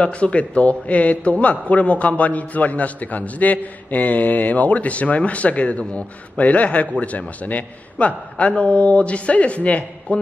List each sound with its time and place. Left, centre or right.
0.0 s a man's voice: left